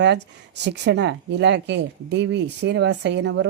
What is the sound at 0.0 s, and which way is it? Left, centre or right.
Speech, right.